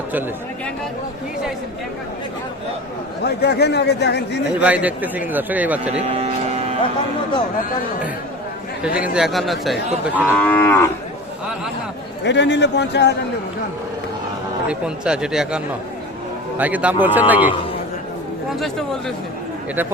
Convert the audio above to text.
40। ভাই দেখেন, আগে দেখেন জিনিস। এই ভাই দেখতেছি কিন্তু দর্শক, এই বাচ্চাটি 51 দাও, 51। শেষে কিন্তু 51 চাই, খুব বেশি না। এটা নিলে 50,000 নেবো, জান। এটি 50, এটি 51। ভাই কি দাম বলছেন নাকি? 50 তো বলতেছে। এটা।